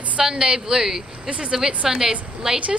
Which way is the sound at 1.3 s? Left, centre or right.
Right.